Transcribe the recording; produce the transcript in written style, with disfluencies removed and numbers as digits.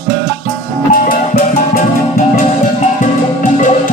(no speech)